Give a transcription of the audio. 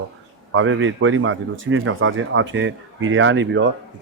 ဘာပဲဖြစ်ပွဲဒီမှာဒီလိုချီးမြှင့်မြှောက်စားခြင်းအပြင်မီဒီယာကနေပြီးတော့။